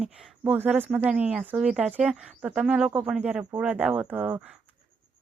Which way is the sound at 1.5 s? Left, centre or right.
Centre.